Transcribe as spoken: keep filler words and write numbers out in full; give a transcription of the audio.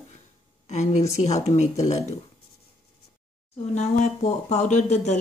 and we'll see how to make the laddu. So now I powdered the.